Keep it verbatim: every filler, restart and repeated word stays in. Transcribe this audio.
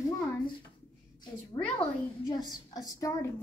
One is really just a starting.